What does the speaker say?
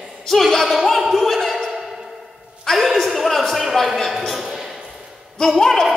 So you are the one doing it. Are you listening to what I'm saying right now? The word of